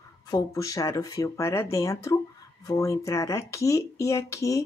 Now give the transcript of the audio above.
Vou puxar o fio para dentro, vou entrar aqui e aqui.